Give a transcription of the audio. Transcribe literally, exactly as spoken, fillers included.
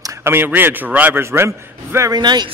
I mean, rear driver's rim. Very nice.